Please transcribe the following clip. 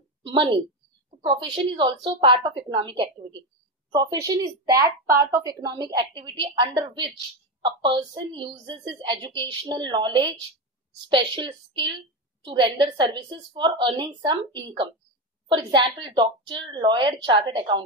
money. Profession is also part of economic activity. Profession is that part of economic activity under which a person uses his educational knowledge, special skill to render services for earning some income. For example, doctor, lawyer, chartered accountant.